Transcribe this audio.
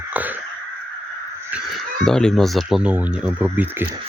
Далі в нас заплановані обробітки.